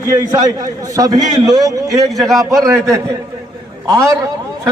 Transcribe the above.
ईसाई, सभी लोग एक जगह पर रहते थे। और।